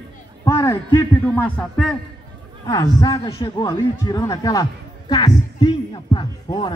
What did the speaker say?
Para a equipe do Massapê. A zaga chegou ali, tirando aquela casquinha para fora.